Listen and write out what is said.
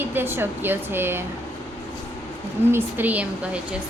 રીતે શક્ય છે? મિસ્ત્રી એમ કહે છે.